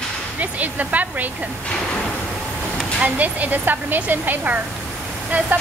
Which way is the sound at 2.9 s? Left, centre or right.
Right.